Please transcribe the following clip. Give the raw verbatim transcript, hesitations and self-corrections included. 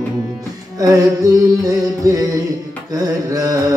ऐ दिल बेकरार।